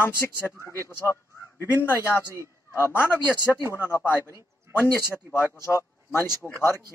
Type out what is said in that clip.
आंशिक क्षति पुगेको छ। विभिन्न यहाँ चाहिँ मानवीय क्षति हुन नपाए पनि अन्य क्षति भएको छ। मानिसको घर।